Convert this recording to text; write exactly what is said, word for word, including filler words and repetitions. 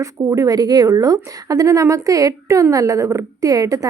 കൂടി വരികയുള്ളൂ. അതിന് നമുക്ക് ഏറ്റവും നല്ലത് വൃത്തിയായിട്ട്.